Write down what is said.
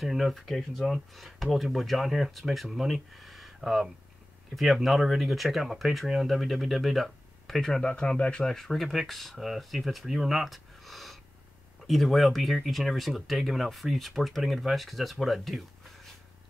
Turn your notifications on. Royalty Boy John here. Let's make some money. If you have not already, go check out my Patreon, www.patreon.com/ricketpicks. See if it's for you or not. Either way, I'll be here each and every single day giving out free sports betting advice because that's what I do.